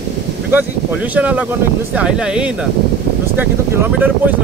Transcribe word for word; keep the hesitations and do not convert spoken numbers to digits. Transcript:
Because पोल्युशना लागून नुस्तें आयल्या येयना, नुस्त्याक कितू किलोमिटर पयस.